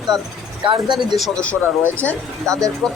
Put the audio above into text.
অর্থাৎ কারদারি যে সদস্যরা রয়েছেন তাদের।